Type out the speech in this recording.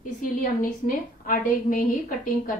इसीलिए हमने इसमें आड़े में ही कटिंग कर।